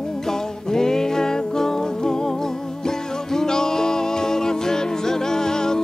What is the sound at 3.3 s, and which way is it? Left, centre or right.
Music, centre.